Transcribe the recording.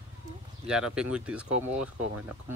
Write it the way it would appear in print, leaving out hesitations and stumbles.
យ៉ាដល់ពេលងូតទឹកស្គមអូស្គម។